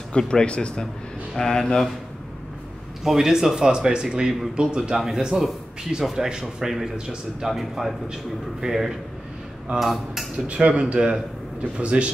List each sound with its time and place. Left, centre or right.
0.2 s speech: left
3.0 s a man's voice: centre
4.9 s a man's voice: centre
10.3 s speech: right